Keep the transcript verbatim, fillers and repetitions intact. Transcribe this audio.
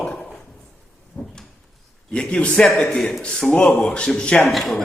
Які все-таки слово Шевченкове.